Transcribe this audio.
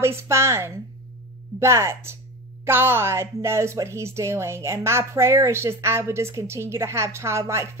Always fun, but God knows what he's doing. And my prayer is just I would just continue to have childlike